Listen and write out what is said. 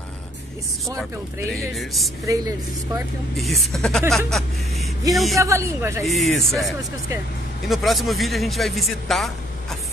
Scorpion Trailers. Trailers Scorpion. Isso. Vira um trava-língua já. Isso, é. E no próximo vídeo a gente vai visitar a